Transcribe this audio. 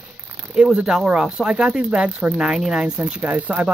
It was $1 off. So I got these bags for 99 cents, you guys. So I bought